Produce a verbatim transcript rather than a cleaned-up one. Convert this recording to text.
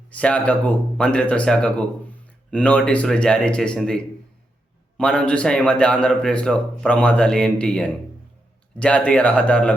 శాఖకు, మంత్రిత్వ శాఖకు నోటీసులు జారీ చేసింది. మనం చూసాం ఈ మధ్య ఆంధ్రప్రదేశ్లో ప్రమాదాలు ఏంటి అని. జాతీయ రహదారుల.